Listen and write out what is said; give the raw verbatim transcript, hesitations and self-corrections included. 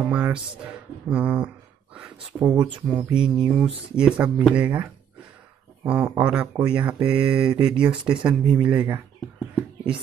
Commerce, sports, movie, news ये सब मिलेगा। और आपको यहाँ पे रेडियो स्टेशन भी मिलेगा। इस।